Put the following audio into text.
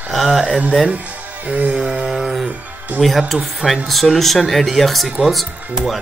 And then we have to find the solution at x equals 1.